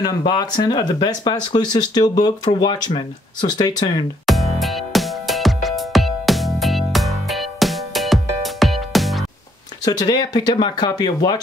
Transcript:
An unboxing of the Best Buy exclusive steelbook for Watchmen, so stay tuned. So today I picked up my copy of